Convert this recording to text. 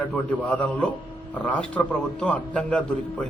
వాదనలో రాష్ట్ర ప్రభుత్వం అడ్డంగా దొరికిపోయింది.